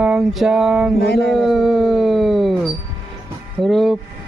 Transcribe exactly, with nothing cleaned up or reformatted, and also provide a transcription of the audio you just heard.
चांग भलं. रूप.